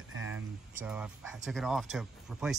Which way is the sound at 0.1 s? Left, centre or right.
Right.